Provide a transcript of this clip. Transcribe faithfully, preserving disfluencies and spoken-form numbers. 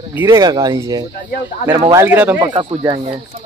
गिरेगा कहाँ नीचे? मेरा मोबाइल गिरा तो हम पक्का कूद जाएंगे।